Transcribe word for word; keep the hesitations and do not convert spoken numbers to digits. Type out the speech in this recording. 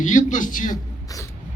Гідності.